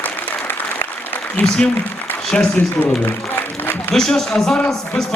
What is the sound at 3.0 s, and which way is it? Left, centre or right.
Music, left.